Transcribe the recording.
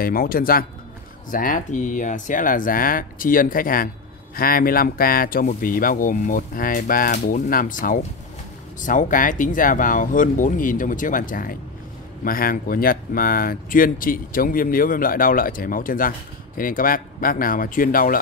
Máu chân răng. Giá thì sẽ là giá tri ân khách hàng 25k cho một vỉ, bao gồm 1 2 3 4 5 6. 6 cái tính ra vào hơn 4.000 cho một chiếc bàn chải. Mà hàng của Nhật mà chuyên trị chống viêm nướu, viêm lợi, đau lợi, chảy máu chân răng. Thế nên các bác nào mà chuyên đau lợi.